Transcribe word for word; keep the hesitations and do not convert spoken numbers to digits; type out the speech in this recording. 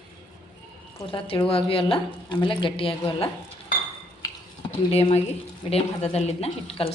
ಪೂರ್ತಿ ತೆಳುವಾಗಿಯೂ ಅಲ್ಲ, ಆಮೇಲೆ ಗಟ್ಟಿಯಾಗೂ ಅಲ್ಲ, ಮೀಡಿಯಮಾಗಿ ಮೀಡಿಯಮ್ ಹದದಲ್ಲಿ ಇದನ್ನ ಹಿಟ್ಟು ಕಲಸ್.